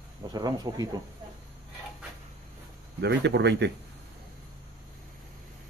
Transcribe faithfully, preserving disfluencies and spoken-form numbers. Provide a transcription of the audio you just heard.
Lo cerramos poquito. De veinte por veinte.